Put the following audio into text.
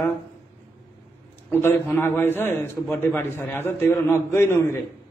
उतारे फोन आएको आएछ, यसको बर्थडे पार्टी छ अरे आज, त्यही भएर नगई नहुने रे।